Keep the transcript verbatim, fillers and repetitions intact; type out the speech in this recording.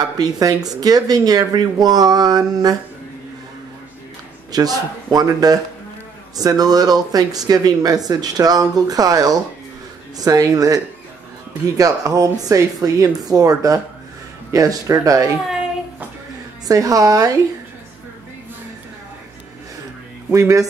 Happy Thanksgiving, everyone. Just wanted to send a little Thanksgiving message to Uncle Kyle saying that he got home safely in Florida yesterday. Hi. Say hi. We miss